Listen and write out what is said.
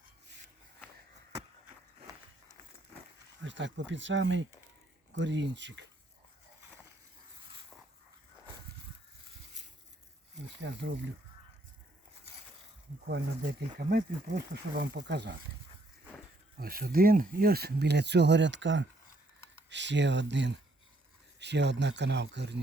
Ось так попід самий корінчик. Ось я зроблю буквально декілька метрів, просто щоб вам показати. Ось один, і ось біля цього рядка ще один, ще одна канавка.